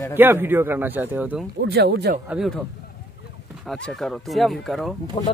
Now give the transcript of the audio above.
क्या वीडियो करना चाहते हो तुम? उठ जाओ, उठ जाओ, अभी उठो। अच्छा करो, तुम भी करो।